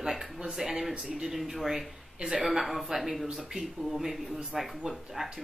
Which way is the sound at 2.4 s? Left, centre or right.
Centre.